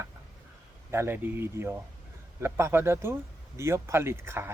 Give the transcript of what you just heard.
Dale diri dio. Lepah pado tu, dio ผลิตขาย.